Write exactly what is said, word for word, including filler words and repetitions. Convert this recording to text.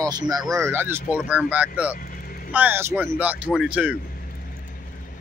From that road. I just pulled up there and backed up. My ass went in dock twenty-two.